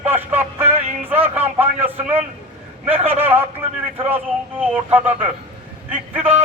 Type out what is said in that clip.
Başlattığı imza kampanyasının ne kadar haklı bir itiraz olduğu ortadadır. İktidar.